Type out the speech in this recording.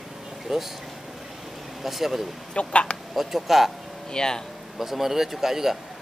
Terus kasih apa tuh, Bu? Cuka. Oh, cuka. Iya. Bahasa Madura cuka juga?